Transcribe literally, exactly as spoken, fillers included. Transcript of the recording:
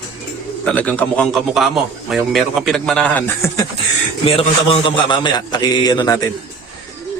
Talagang kamukhang kamukha mo. May meron kang pinagmanahan. Meron kang kamukhang kamukha mamaya. Paki ano natin.